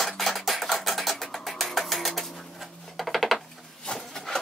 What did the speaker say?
(no speech)